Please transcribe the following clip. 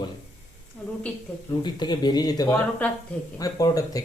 বলে? রুটির থেকে। রুটির থেকে বেরিয়ে যেতে পারে। পরোটার থেকে। মানে পরোটার থেকে।